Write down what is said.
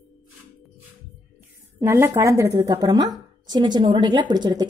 நல்லா கலந்து எடுத்ததுக்கு அப்புறமா சின்ன சின்ன உருண்டைகளாக பிடிச்செடுத்து.